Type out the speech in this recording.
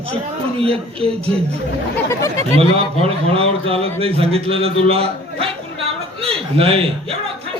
चिकून एक केजी. मला फळ फळावर चालत नाही, सांगितलं ना तुला. काय तुला आवडत नाही? नाही. एवढा.